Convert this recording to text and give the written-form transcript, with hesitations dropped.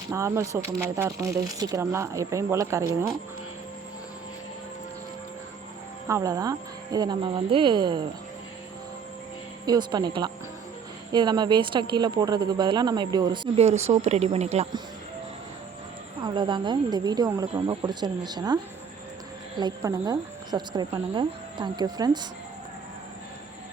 Normal soap மாதிரி தான் இருக்கும். இது சீக்கிரம்லாம் எப்பயும் போல் கரையும். அவ்வளோதான். இதை நம்ம வந்து யூஸ் பண்ணிக்கலாம். இது நம்ம வேஸ்ட்டாக கீழே போடுறதுக்கு பதிலாக நம்ம இப்படி ஒரு சோப்பு ரெடி பண்ணிக்கலாம். அவ்வளோதாங்க. இந்த வீடியோ உங்களுக்கு ரொம்ப பிடிச்சிருந்துச்சுன்னா லைக் பண்ணுங்கள், சப்ஸ்கிரைப் பண்ணுங்கள். Thank you friends.